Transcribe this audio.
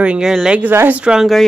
Your legs are stronger.